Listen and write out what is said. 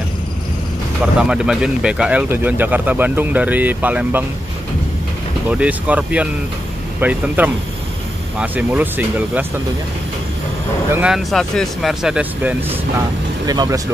Pertama dimajuin BKL tujuan Jakarta Bandung dari Palembang. Bodi Scorpion by Tentrem. Masih mulus, single glass tentunya. Dengan sasis Mercedes-Benz 15.